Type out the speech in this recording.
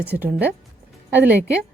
വെച്ചിട്ടുണ്ട്. അതിലേക്ക്